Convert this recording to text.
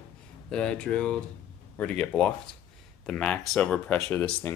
that I drilled were to get blocked, the max overpressure this thing